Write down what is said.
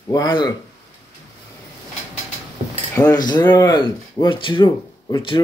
Waa hadal. Hadaltiro waa tiro.